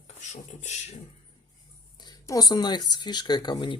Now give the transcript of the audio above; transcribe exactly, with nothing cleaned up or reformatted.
Що тут ще? Ну, основна їх фішка, яка мені